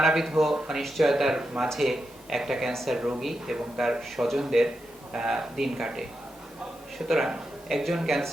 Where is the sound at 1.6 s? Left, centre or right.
Centre.